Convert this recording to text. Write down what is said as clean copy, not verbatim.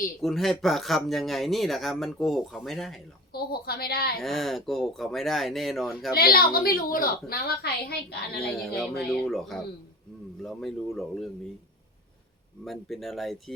คุณให้ปากคำยังไงนี่แหละครับ มันโกหกเขาไม่ได้หรอก โกหกเขาไม่ได้ โกหกเขาไม่ได้แน่นอนครับ และเราก็ไม่รู้หรอกนะว่าใครให้การอะไรยังไง เราไม่รู้หรอกครับ อืม เราไม่รู้หรอกเรื่องนี้ มันเป็นอะไรที่